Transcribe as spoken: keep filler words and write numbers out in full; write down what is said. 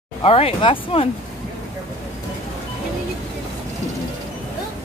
All right, last one.